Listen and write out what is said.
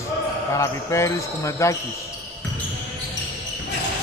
Καραπιπέρης, Κουμεντάκης.